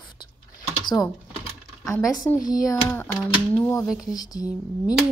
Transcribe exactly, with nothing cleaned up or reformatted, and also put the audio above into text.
So, am besten hier ähm, nur wirklich die Mini.